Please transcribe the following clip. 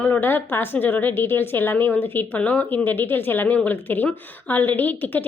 நம்மளோட பேசஞ்சரோட டீட்டெயில்ஸ் எல்லாமே வந்து ஃபீட் பண்ணோம். இந்த டீட்டெயில்ஸ் எல்லாமே உங்களுக்கு தெரியும். Already ticket.